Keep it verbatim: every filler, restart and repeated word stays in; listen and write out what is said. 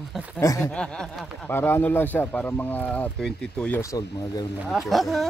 Para ano lang siya, para mga twenty-two years old, mga ganun lang itsura.